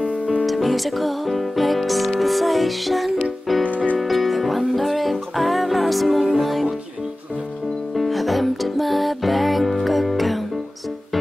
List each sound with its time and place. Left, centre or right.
0.0 s music: left
0.5 s music: centre
3.6 s music: left
4.0 s music: centre
7.9 s music: centre